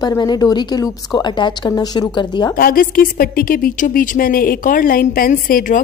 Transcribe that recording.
पर मैंने डोरी के लूप्स को अटैच करना शुरू कर दिया। कागज की इस पट्टी के बीचों बीच मैंने एक और लाइन पेन से ड्रॉ।